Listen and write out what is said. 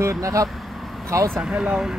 นะครับ เขาสั่งให้เรา